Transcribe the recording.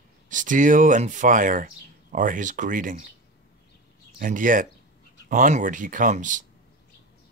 Steel and fire are his greeting. And yet, onward he comes.